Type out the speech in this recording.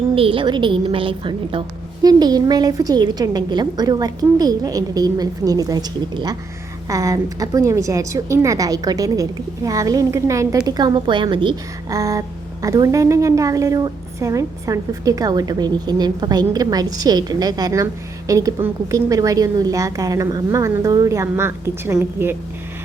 ഡേയിലെ ഒരു day in my ലൈഫാണ് കേട്ടോ. ഞാൻ day in my life ചെയ്തിട്ടുണ്ടെങ്കിലും ഒരു വർക്കിംഗ് ഡേയിൽ എന്റെ day in my life ഞാൻ ഇതുവരെ ചെയ്തിട്ടില്ല. അപ്പോൾ ഞാൻ വിചാരിച്ചു ഇന്ന് അതായിക്കോട്ടെ എന്ന് കരുതി. രാവിലെ എനിക്കൊരു 9:30 ആകുമ്പോൾ പോയാൽ മതി. അതുകൊണ്ട് തന്നെ ഞാൻ രാവിലെ ഒരു 7, 7:50 ഒക്കെ ആവും കേട്ടോ എനിക്ക്. ഞാനിപ്പോൾ ഭയങ്കര മടിച്ചായിട്ടുണ്ട്. കാരണം എനിക്കിപ്പം കുക്കിംഗ് പരിപാടിയൊന്നുമില്ല. കാരണം അമ്മ വന്നതോടുകൂടി അമ്മ കിച്ചൺ അങ്ങ്.